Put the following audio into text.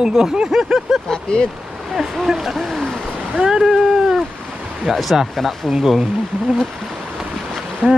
Punggung. Sakit. Aduh. Nggak sah kena punggung.